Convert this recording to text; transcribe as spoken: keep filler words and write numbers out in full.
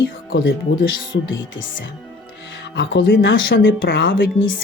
Коли будеш судитися. А коли наша неправедність